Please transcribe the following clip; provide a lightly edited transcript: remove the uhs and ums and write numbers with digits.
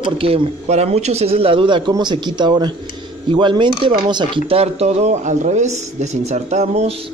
Porque para muchos esa es la duda, ¿cómo se quita ahora? Igualmente vamos a quitar todo al revés, desinsartamos.